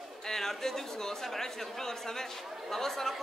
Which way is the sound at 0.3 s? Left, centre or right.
Centre.